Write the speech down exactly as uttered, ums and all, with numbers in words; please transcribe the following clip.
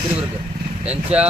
वर्ग यांच्या.